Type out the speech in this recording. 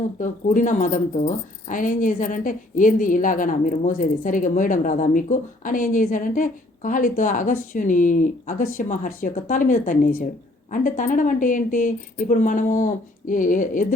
కూడిన మదంతో ఆయన ఏం చేశాడంటే, ఏంది ఇలాగనా మీరు మోసేది, సరిగా మోయడం రాదా మీకు అని ఏం చేశాడంటే కాలితో అగస్త్య మహర్షి యొక్క తల మీద తన్నేశాడు. అంటే తన్నడం అంటే ఏంటి, ఇప్పుడు మనము ఎద్దు.